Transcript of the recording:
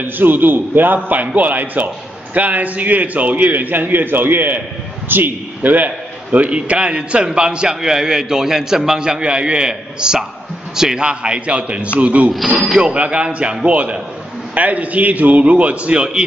速度，可它反过来走，刚才是越走越远，现在越走越近，对不对？刚才是正方向越来越多，现在正方向越来越少，所以它还叫等速度。又回到刚刚讲过的，HT 图如果只有一。